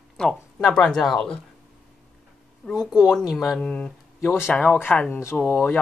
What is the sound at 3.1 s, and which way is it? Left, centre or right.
Speech, centre.